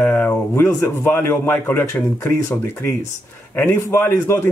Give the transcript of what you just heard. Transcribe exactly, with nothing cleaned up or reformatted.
Uh, will the value of my collection increase or decrease? And if value is not